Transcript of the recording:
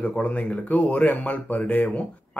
குழந்தைங்களுக்கு 1 ml per டேவும்.